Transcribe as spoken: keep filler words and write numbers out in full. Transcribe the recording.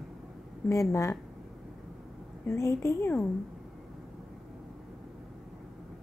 Midnight. Lay down.